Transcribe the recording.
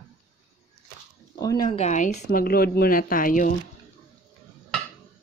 Una guys, mag-load muna tayo.